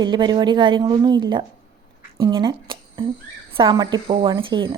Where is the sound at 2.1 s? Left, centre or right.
Centre.